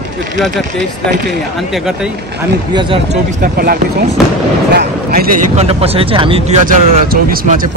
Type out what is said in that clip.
यो 2023लाई चाहिँ अन्त्य गर्दै हामी 2024तर्फ लाग्दैछौँ र अहिले एक घन्टा पछाडि चाहिँ हामी 2024मा चाहिँ।